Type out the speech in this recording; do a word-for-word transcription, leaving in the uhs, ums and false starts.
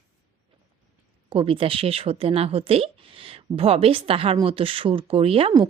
কবিতা শেষ হতে না হতেই ভবেশ তাহার মতো সুর করিয়া মুখ।